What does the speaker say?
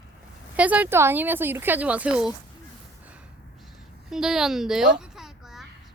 해설도 아니면서 이렇게 하지 마세요. 흔들렸는데요? 어디 살 거야?